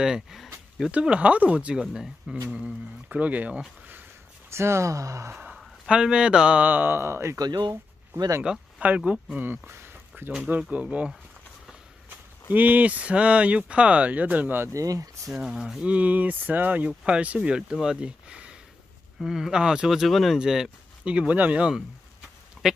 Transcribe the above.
유튜브를 하나도 못 찍었네. 그러게요. 자, 8m 일걸요? 9m인가? 8, 9? 그 정도일 거고. 2, 4, 6, 8, 8마디. 자, 2, 4, 6, 8, 10, 12마디. 아, 저거는 이제, 이게 뭐냐면,